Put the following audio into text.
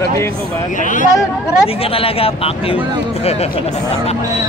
Sabihin ko ba? Hindi ka talaga, fuck you.